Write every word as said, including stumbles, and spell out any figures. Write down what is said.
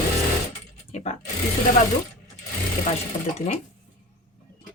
हे पहा, ही सुद्धा बाजू हे पहा अशा पद्धतीने.